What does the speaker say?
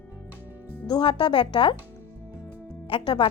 দু হাতা ব্যাটার একটা।